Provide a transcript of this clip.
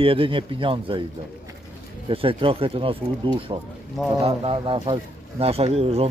Jedynie pieniądze idą. Jeszcze trochę to nas uduszą. No. Nasza rząd.